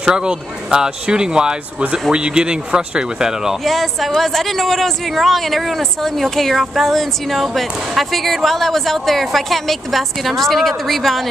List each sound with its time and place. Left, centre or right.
0.0 s speech: centre
3.6 s speech: centre